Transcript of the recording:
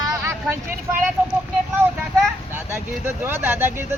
આ ખંચેરી પાડે તો કોકને એટલા ઓછા છે. દાદાગીરી તો જો, દાદાગીરી તો.